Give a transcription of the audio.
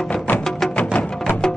(no speech)